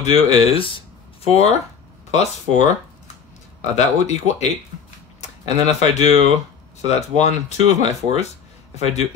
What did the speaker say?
Do is 4 plus 4, that would equal 8. And then if I do, so that's 1, 2 of my 4s. If I do